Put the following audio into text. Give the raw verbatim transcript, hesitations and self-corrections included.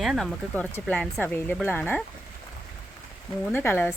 നമുക്ക് കുറച്ച് plants available ആണ്. മൂന്ന് കളേഴ്സ്.